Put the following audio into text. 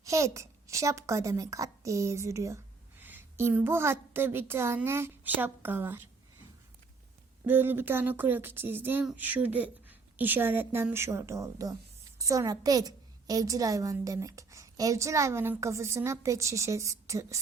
Hat, şapka demek. Hat diye yazılıyor. Bu hatta bir tane şapka var. Böyle bir tane kroki çizdim. Şurada işaretlenmiş orada oldu. Sonra pet, evcil hayvan demek. Evcil hayvanın kafasına pet şişe.